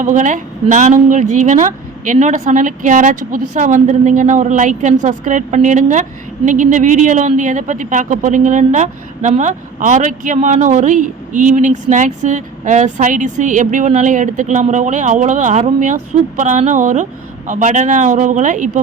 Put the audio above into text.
உறவுகளே, நான் உங்கள் ஜீவனா. என்னோட சேனலுக்கு யாராச்சும் புதுசாக வந்திருந்தீங்கன்னா ஒரு like and subscribe பண்ணிவிடுங்க. இன்றைக்கி இந்த வீடியோவில் வந்து எதை பற்றி பார்க்க போகிறீங்கன்னா, நம்ம ஆரோக்கியமான ஒரு evening snacks, side dish எப்படி வேணாலும் எடுத்துக்கலாம் உறவுகளே. அவ்வளவு அருமையாக சூப்பரான ஒரு வடை தான் உறவுகளை. இப்போ.